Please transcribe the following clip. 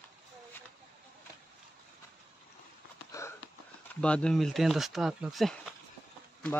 बाद में मिलते हैं दोस्तों आप लोग से।